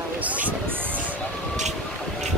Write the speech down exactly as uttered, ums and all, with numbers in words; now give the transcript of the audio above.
Houses.